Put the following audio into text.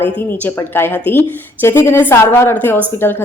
નીચે પટકાઈ હતી, જેથી તેને સારવાર અર્થે હોસ્પિટલ.